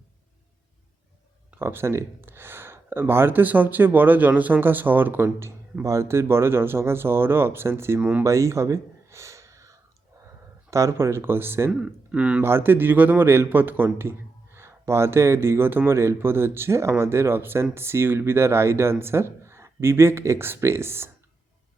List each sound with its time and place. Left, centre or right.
1.5 s a man's voice: right
8.2 s a sound: right
10.7 s speech: right
11.8 s speech: centre
12.4 s a man's voice: right